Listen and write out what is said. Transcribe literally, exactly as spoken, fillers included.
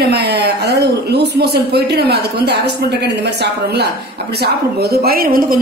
நம்ம அதாவது loose motion போயிட்டு நம்ம அதுக்கு வந்து அரெஸ்ட் பண்றதுக்கு இந்த மாதிரி சாப்பிடுறோம்ல, அப்படி சாப்பிடும்போது வயிறு வந்து கொஞ்சம்.